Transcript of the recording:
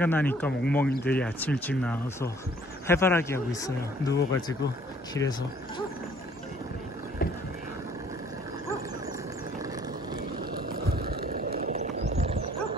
나니까 멍멍이들이 아침 일찍 나와서 해바라기 하고 있어요. 누워가지고 길에서.